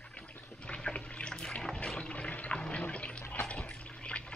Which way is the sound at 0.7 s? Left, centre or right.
Centre.